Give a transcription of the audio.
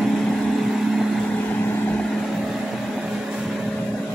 (no speech)